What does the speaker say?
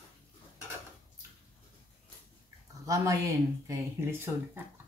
Kakamayin kay lisod.